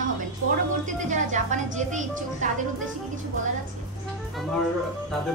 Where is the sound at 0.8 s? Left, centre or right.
Right.